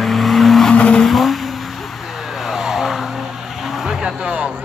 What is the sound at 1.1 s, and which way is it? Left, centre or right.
Vehicle, centre.